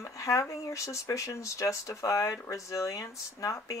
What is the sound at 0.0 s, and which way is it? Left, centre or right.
Speech, left.